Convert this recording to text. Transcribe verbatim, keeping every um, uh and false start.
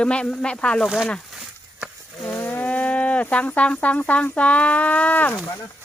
แม่แม่พาหลบแล้วนะ เออสร้างสร้างสร้างสร้างสร้าง นะ.